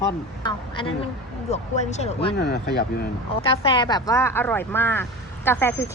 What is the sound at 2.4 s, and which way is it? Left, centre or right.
Speech, left.